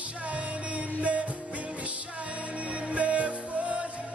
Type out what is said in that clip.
Shining there, we'll be shining there for you.